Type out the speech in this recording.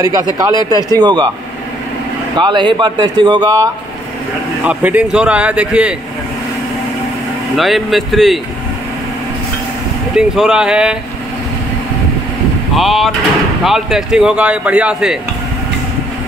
तरीका से काले टेस्टिंग होगा, काल यहीं पर टेस्टिंग होगा। और फिटिंग्स हो रहा है, देखिए नईम मिस्त्री फिटिंग्स हो रहा है और काल टेस्टिंग होगा ये बढ़िया से।